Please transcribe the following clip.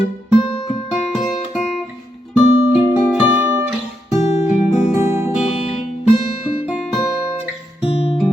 (no speech)